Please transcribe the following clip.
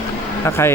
ถ้าใคร